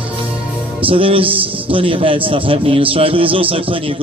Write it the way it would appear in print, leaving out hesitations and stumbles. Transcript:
So there is plenty of bad stuff happening in Australia, but there's also plenty of good.